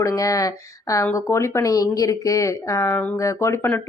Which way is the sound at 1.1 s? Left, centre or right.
Left.